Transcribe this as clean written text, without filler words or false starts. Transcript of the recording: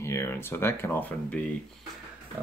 Here. And so that can often be